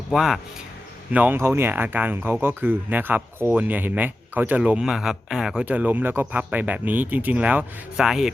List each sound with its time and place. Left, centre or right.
0.1 s speech: centre
1.1 s speech: right
1.4 s speech: right
1.7 s speech: right
4.6 s speech: centre
5.6 s speech: right
7.9 s speech: centre